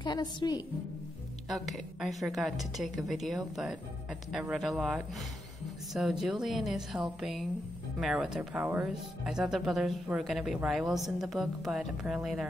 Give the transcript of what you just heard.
Kind of sweet. Okay, I forgot to take a video, but I read a lot. So Julian is helping Mare with her powers. I thought the brothers were going to be rivals in the book, but apparently they're